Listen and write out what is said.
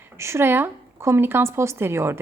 Şuraya communicans posterior.